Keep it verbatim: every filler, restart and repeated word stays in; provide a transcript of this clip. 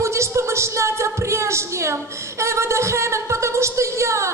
Будешь помышлять о прежнем, Эва де Хемен, потому что я.